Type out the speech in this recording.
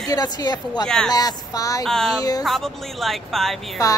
Get us here for what, the last 5 years? Probably like 5 years.